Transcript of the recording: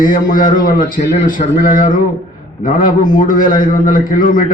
జయమ్మ గారు, వాళ్ళ చెల్లెలు షర్మిల గారు దాదాపు 3500 కిలోమీటర్లు.